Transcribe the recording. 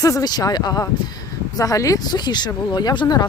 Зазвичай, а взагалі сухіше було. Я вже не раз.